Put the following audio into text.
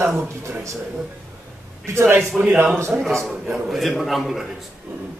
राम्रो गीत रहेछ होइन, पिक्चराइज पनि राम्रो छ नि त्यसको। प्रेजेन्टमा राम्रो गरेको छ।